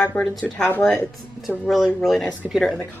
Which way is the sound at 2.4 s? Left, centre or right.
Right.